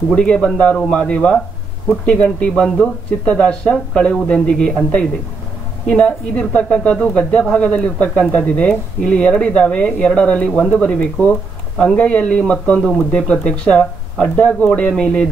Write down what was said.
ಗುಡಿಗೆ ಬಂದಾರು ಮಾದೇವ, ಹುಟ್ಟಿಗಂಟಿ ಬಂದು ಚಿತ್ತದಾಶ ಕಳೆಯುವುದೆಂದಿಗೆ ಅಂತ ಇದೆ. ಇನ್ನು ಇದಿರ್ತಕ್ಕಂಥದ್ದು ಗದ್ಯ ಭಾಗದಲ್ಲಿರ್ತಕ್ಕಂಥದ್ದಿದೆ. ಇಲ್ಲಿ ಎರಡಿದ್ದಾವೆ, ಎರಡರಲ್ಲಿ ಒಂದು ಬರಿಬೇಕು. ಅಂಗೈಯಲ್ಲಿ ಮತ್ತೊಂದು ಮುದ್ದೆ ಪ್ರತ್ಯಕ್ಷ, ಅಡ್ಡಗೋಡೆಯ ಮೇಲೆ.